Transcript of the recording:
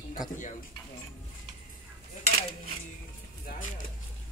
Cắt.